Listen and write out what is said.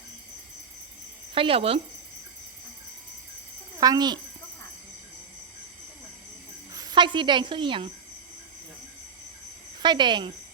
ไฟเลี้ยวเบิ้ง ฟังนี่ ไฟสีแดงคืออีหยัง ไฟแดง